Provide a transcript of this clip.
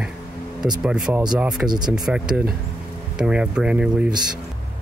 This bud falls off because it's infected. Then we have brand new leaves.